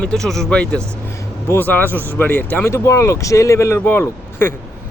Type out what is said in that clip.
আমি তো শ্বশুর বাড়িতে আছি, বউ ছাড়া শ্বশুর বাড়ি আর কি। আমি তো বড় লোক, সেই লেভেলের বড় লোক।